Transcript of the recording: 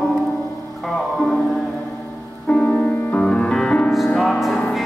Calling. Start to